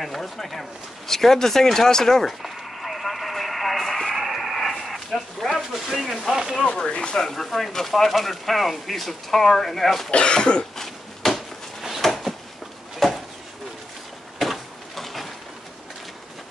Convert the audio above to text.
Where's my hammer? Just grab the thing and toss it over. I am on my way to 5. Just grab the thing and toss it over, he says, referring to the 500-pound piece of tar and asphalt.